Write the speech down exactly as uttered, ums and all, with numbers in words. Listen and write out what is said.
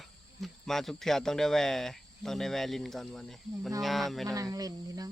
มาทุกเทื่อต้องได้แวต้องได้แวลินก่อนวันนี้ มันงามไหม มา น้อง นั่งเล่นพี่น้อง.